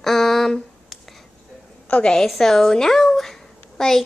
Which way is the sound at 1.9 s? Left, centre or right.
Left.